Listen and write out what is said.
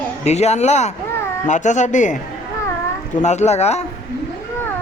DJ आणला नाचासाठी? तू नाचला का?